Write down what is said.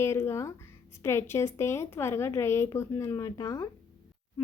లేయర్గా spread చేస్తే త్వరగా dry అయిపోతుంది అనమాట.